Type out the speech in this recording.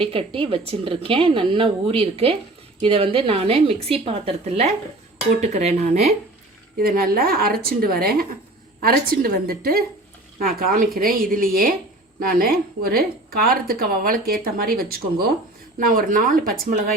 கட்டி வச்சுட்டுருக்கேன். நல்லா ஊறி இருக்கு. இதை வந்து நான் மிக்சி பாத்திரத்தில் போட்டுக்கிறேன். நான் இதை நல்லா அரைச்சிண்டு வரேன். அரைச்சிண்டு வந்துட்டு நான் காமிக்கிறேன். இதுலேயே நான் ஒரு காரத்துக்கு அவளுக்கு ஏற்ற மாதிரி வச்சுக்கோங்க. நான் ஒரு 4 பச்சை மிளகாய்.